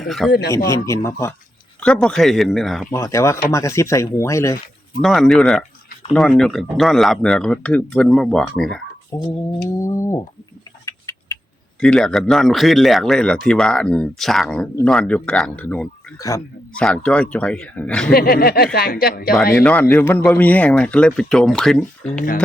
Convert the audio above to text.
ครับ คืนน่ะ เห็นมาพ่อ ก็บ่เคยเห็นนี่นะครับ บ่ แต่ว่าเขามากระซิบใส่หูให้เลย นอนอยู่น่ะ นอนอยู่ก็นอนหลับเนี่ย ก็คือเพิ่นมาบอกนี่แหละ โอ้ ทีแรกก็นอนคืนแรกเลยล่ะ ที่ว่าอันช้างนอนอยู่กลางถนน ครับ ช้างจ้อยๆ ช้างจ้อยๆ บัดนี้นอนอยู่มันบ่มีแฮงนะ ก็เลยไปโจมขึ้น